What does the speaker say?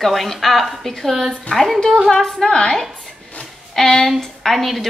Going up because I didn't do it last night and I need to do